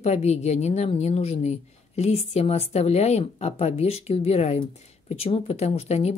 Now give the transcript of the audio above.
Побеги, они нам не нужны. Листья мы оставляем, а побежки убираем. Почему? Потому что они